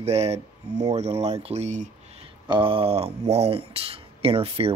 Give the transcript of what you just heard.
That more than likely won't interfere.